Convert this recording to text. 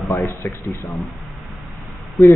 by 60 some. We